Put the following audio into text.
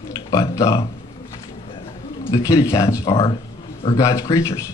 But the kitty cats are God's creatures.